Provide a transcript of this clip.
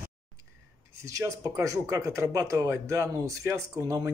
Сейчас покажу, как отрабатывать данную связку на